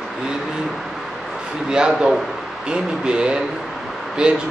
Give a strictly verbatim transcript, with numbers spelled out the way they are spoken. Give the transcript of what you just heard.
Ele, filiado ao M B L, pede